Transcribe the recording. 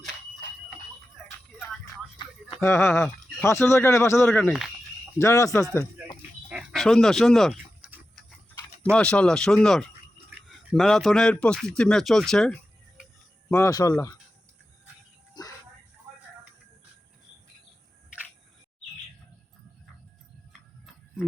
হ্যাঁ হ্যাঁ হ্যাঁ, ফাঁসের দরকার নেই, ফাঁসের দরকার নেই, যান আস্তে আস্তে। সুন্দর সুন্দর, মাশাল্লাহ, সুন্দর। ম্যারাথনের প্রস্তুতি ম্যাচ চলছে, মাশাল্লাহ।